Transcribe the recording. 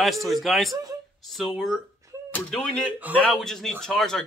Blastoise, guys. So we're doing it now. We just need Charizard.